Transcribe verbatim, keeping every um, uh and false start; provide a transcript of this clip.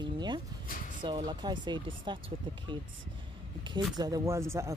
Yeah. So like I said, it starts with the kids. The kids are the ones that are